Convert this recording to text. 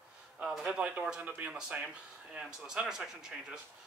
The headlight doors end up being the same, and so the center section changes.